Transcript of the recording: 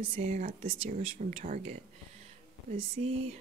Say I got the stickers from Target. But see,